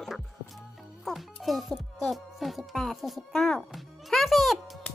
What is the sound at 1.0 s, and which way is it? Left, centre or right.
Speech, centre.